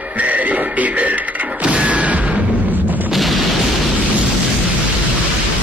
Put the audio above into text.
Medieval.